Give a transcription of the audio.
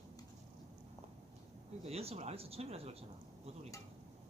그러니까 연습을 안 해서 처음이라서 그렇잖아. 어두우니까.